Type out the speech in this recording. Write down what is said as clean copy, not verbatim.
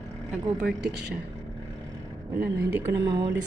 Nag-overtake siya. Wala na, hindi ko na mahuli.